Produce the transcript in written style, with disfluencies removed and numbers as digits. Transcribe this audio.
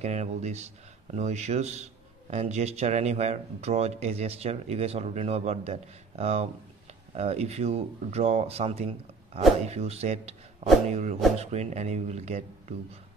Can enable this, no issues. And gesture anywhere, draw a gesture, you guys already know about that. If you draw something, if you set on your home screen, and you will get to